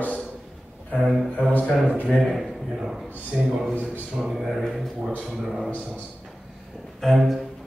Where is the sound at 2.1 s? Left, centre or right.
Centre.